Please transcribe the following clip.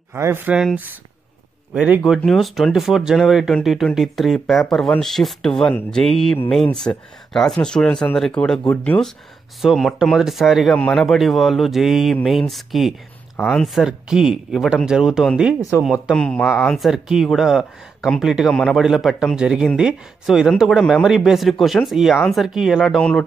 Hi friends, very good news. 24 January 2023 paper 1 shift 1 JEE mains రాసిన students అందరికీ కూడా good news. So మొట్టమొదటిసారిగా మనబడి వాళ్ళు జేఈ మెయిన్స్కి ఆన్సర్ కీ ఇవ్వటం జరుగుతోంది. సో మొత్తం మా ఆన్సర్ కీ కూడా కంప్లీట్గా మనబడిలో పెట్టడం జరిగింది. సో ఇదంతా కూడా memory based questions. ఈ ఆన్సర్ కీ ఎలా డౌన్లోడ్